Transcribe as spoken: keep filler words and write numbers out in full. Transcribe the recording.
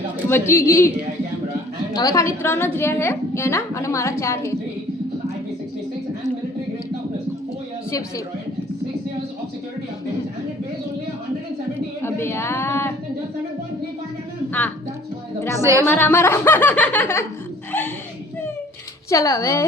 બચી ગઈ. હવે ખાલી ત્રણ જ રહ્યા છે એના અને મારા ચાર છે. Same same. અબે યાર, આ રામા રામા રામા રામા. ચલો હવે.